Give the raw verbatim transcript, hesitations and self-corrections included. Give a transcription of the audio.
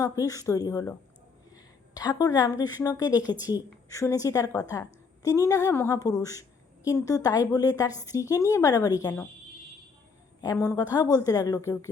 Office তৈরি হলো। ঠাকুর রামকৃষ্ণকে দেখেছি, শুনেছি তার কথা, তিনি না হয় মহাপুরুষ, কিন্তু তাই বলে তার স্ত্রীকে নিয়ে বাড়াবাড়ি কেন? এমন কথাও বলতে লাগলো কেউ কেউ।